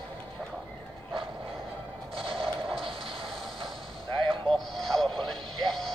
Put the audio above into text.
I am more powerful in death.